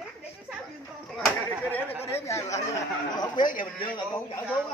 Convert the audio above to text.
Để chú Sáu Dương con. Cái đếm nha, không biết về Bình Dương là con không chở xuống.